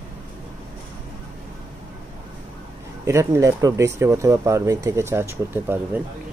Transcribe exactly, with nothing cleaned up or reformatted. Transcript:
এটা আপনি laptop, desktop অথবা পাওয়ার ব্যাংক থেকে চার্জ করতে পারবেন।